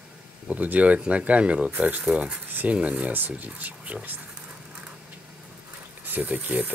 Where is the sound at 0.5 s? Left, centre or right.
Right.